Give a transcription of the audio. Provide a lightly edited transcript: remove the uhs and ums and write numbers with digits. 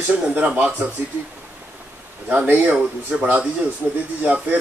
And there are mark subsidy. जहाँ नहीं है वो दूसरे बढ़ा दीजिए, उसमें दे दीजिए आप। फेयर।